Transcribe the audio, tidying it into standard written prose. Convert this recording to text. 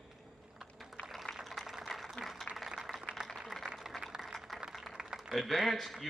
Advanced